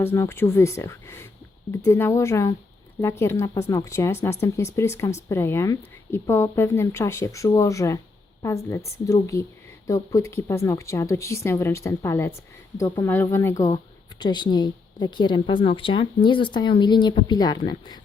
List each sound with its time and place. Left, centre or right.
0.0 s a woman's voice: centre